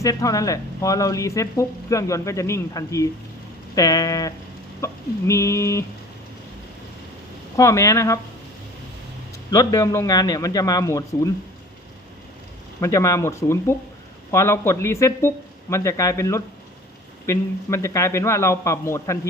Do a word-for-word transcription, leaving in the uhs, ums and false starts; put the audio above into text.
เซ็ตเท่านั้นแหละ พอเรารีเซ็ตปุ๊บเครื่องยนต์ก็จะนิ่งทันที แต่ มี ข้อแม้นะครับ รถเดิมโรงงานเนี่ยมันจะมาโหมดศูนย์ มันจะมาโหมดศูนย์ปุ๊บ พอเรากดรีเซ็ตปุ๊บ มันจะกลายเป็นรถ เป็นมันจะกลายเป็นว่าเราปรับโหมดทันที